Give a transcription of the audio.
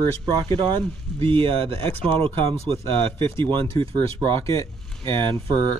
Rear sprocket on. The X model comes with a 51 tooth rear sprocket, and for